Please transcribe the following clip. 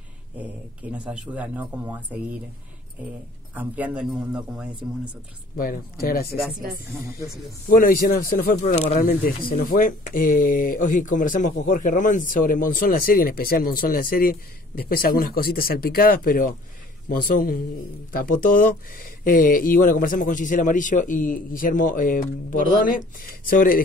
Que nos ayuda, ¿no?, como a seguir ampliando el mundo, como decimos nosotros. Bueno, muchas gracias. Gracias. Bueno, y se nos fue el programa, realmente, se nos fue. Hoy conversamos con Jorge Román sobre Monzón la serie, en especial Monzón la serie, después algunas cositas salpicadas, pero Monzón tapó todo. Y bueno, conversamos con Gisela Amarillo y Guillermo Bordone sobre.